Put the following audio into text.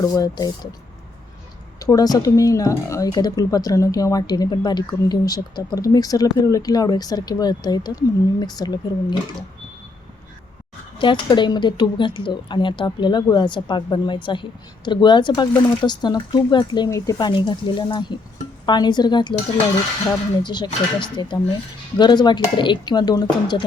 वळता येतात. थोडासा तुम्ही ना एखाद्या फुलपात्रानं किंवा वाटीने पण बारीक करून घेऊ शकता, परंतु मिक्सरला फिरवलं की लाडू एकसारखे वळता येतात, म्हणून मी मिक्सरला फिरवून घेतला. त्याच कढईमध्ये तूप घातलं आणि आता आपल्याला गुळाचा पाक बनवायचा आहे. तर गुळाचा पाक बनवत असताना तूप घातलं मी, इथे पाणी घातलेलं नाही. पाणी जर घातलं तर लाडू खराब होण्याची शक्यता असते, त्यामुळे गरज वाटली तर 1 किंवा 2 चमचा.